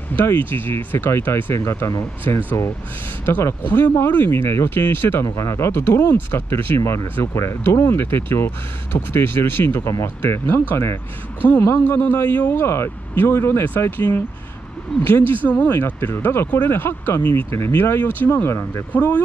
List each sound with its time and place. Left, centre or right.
0.1 s speech: left
5.2 s speech: left
18.9 s speech: centre